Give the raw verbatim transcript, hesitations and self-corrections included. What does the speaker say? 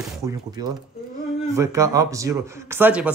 Хуйню купила. вэ ка Up Zero. Кстати, пацаны,